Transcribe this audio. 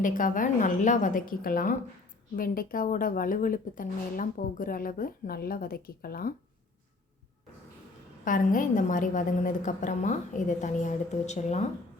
வெண்டைக்காவை நல்லா வதக்கிக்கலாம். வெண்டைக்காவோட வழுவழுப்பு தன்மையெல்லாம் போகிற அளவு நல்லா வதக்கிக்கலாம். பாருங்கள், இந்த மாதிரி வதங்கினதுக்கப்புறமா இதை தனியாக எடுத்து வச்சிடலாம்.